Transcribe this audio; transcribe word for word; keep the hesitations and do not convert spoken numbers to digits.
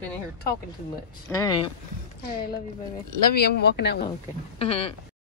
Been in here talking too much. All right. All right, love you, baby. Love you. I'm walking out. Okay. Mm-hmm.